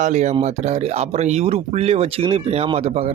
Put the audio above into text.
ஆள் ஏமாத்துறாரு. அப்புறம் இவர் புள்ளைய வச்சுக்கின்னு இப்போ ஏமாற்ற பார்க்குறாரு.